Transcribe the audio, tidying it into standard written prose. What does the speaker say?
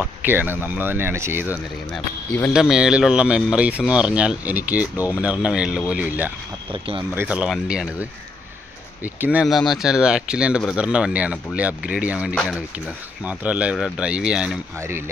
പക്കയാണ്, നമ്മൾ തന്നെയാണ് ചെയ്തു തന്നിരിക്കുന്നത്. ഇവന്റെ മേളിലുള്ള മെമ്മറീസ് എന്ന് പറഞ്ഞാൽ എനിക്ക് ഡോമിനറിന്റെ മേളിൽ പോലും ഇല്ല. അത്രയ്ക്ക് മെമ്മറീസ് ഉള്ള വണ്ടിയാണിത്. വിൽക്കുന്നത് എന്താണെന്ന് വെച്ചാൽ ഇത് ആക്ച്വലി എന്റെ ബ്രദറിന്റെ വണ്ടിയാണ്. പുള്ളി അപ്ഗ്രേഡ് ചെയ്യാൻ വേണ്ടിയിട്ടാണ് വിൽക്കുന്നത്. മാത്രമല്ല ഇവിടെ ഡ്രൈവ് ചെയ്യാനും ആരുമില്ല.